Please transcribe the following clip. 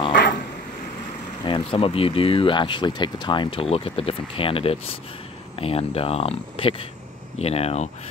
And some of you do actually take the time to look at the different candidates and pick, you know.